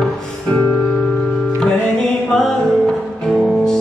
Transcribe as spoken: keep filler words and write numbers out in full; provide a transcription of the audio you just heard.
괜히 마음.